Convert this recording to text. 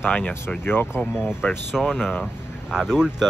Montaña. So, yo como persona adulta.